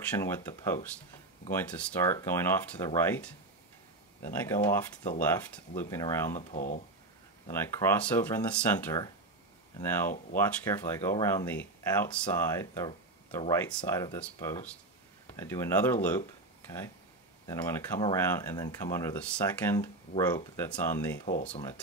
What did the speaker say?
With the post. I'm going to start going off to the right, then I go off to the left, looping around the pole, then I cross over in the center, and now watch carefully, I go around the outside, the right side of this post, I do another loop, okay, then I'm going to come around and then come under the second rope that's on the pole. So I'm going to